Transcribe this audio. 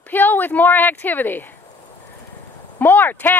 Uphill with more activity. More, tap.